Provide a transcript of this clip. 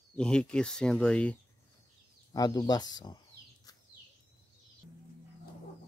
Enriquecendo aí a adubação.